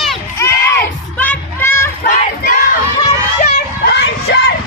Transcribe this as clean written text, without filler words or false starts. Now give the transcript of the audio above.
It's Barta, Barta, Banshar, Banshar.